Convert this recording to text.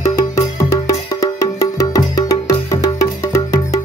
(no speech)